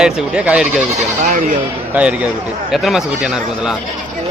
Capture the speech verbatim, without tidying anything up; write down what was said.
அடிச்ச குட்டியா, காய் அடிக்காத குட்டியா? காய் அடிக்காத. காய் அடிக்காத குட்டி. எத்தனை மாதம் குட்டியாண்ணா இருக்கும் இதெல்லாம்?